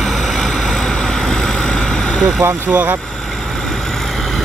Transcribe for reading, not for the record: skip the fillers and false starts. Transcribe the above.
เพื่อความชัวร์ครับ